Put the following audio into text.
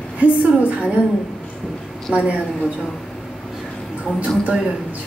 햇수로 4년 만에 하는 거죠. 엄청 떨려요, 지금.